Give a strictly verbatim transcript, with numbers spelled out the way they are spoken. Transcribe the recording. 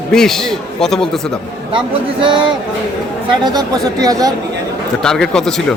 বিশ। কত বলতেছে দাম? দাম বলতেছে ষাট হাজার, পঁয়ষট্টি হাজার। তো টার্গেট কত ছিল?